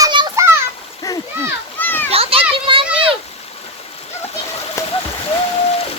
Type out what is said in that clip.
Shout out kay Mami!